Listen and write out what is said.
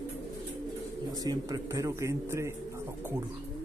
Yo siempre espero que entre al oscuro.